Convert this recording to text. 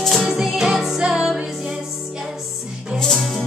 The answer is yes, yes, yes.